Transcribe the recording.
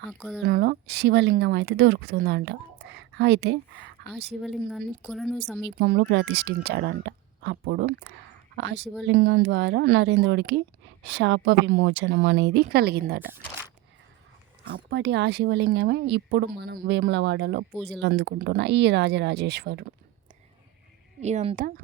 ఆ కొలనులో శివలింగం అయితే దొరుకుతుందంట. అయితే ఆ శివలింగాన్ని కొలను సమీపంలో ప్రతిష్ఠించాడంట. అప్పుడు ఆ శివలింగం ద్వారా నరేంద్రుడికి శాప విమోచనం అనేది కలిగిందట. అప్పటి ఆ శివలింగమే ఇప్పుడు మనం వేములవాడలో పూజలు అందుకుంటున్న ఈ రాజరాజేశ్వరుడు. ఇదంతా.